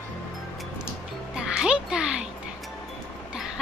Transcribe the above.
痛い痛い痛い。